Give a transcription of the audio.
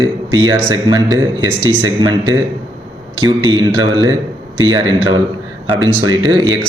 PR segment, ST segment, QT interval, PR interval அப்படின்னு சொல்லிட்டு.